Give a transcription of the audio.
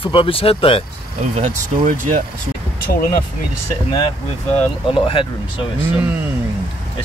Above his head there. Overhead storage, yeah. It's tall enough for me to sit in there with a lot of headroom, so it's.